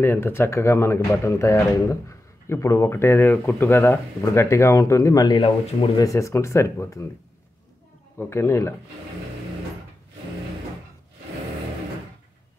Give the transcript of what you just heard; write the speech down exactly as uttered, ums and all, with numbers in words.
ఎంత చక్కగా మనకి బటన్ తయారైందో. ఇప్పుడు ఒకటే కుట్టు కదా, ఇప్పుడు గట్టిగా ఉంటుంది. మళ్ళీ ఇలా వచ్చి ముడి వేసేసుకుంటే సరిపోతుంది. ఓకేనా? ఇలా.